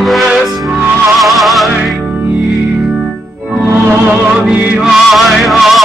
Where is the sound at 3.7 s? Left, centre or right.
Right.